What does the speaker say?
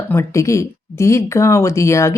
ಮಟ್ಟಿಗೆ ದೀರ್ಘಾವಧಿಯಾಗಿ.